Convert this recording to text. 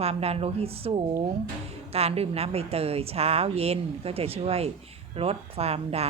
ความดันโลหิตสูง การดื่มน้ำใบเตยเช้าเย็นก็จะช่วยลดความดัน